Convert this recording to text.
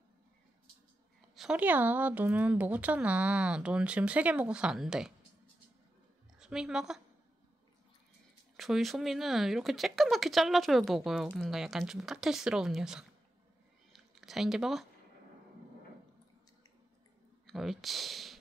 설이야, 너는 먹었잖아. 넌 지금 3개 먹어서 안 돼. 소미 먹어. 저희 소미는 이렇게 쬐끄맣게 잘라줘야 먹어요. 뭔가 약간 좀 까탈스러운 녀석. 자, 이제 먹어. 옳지.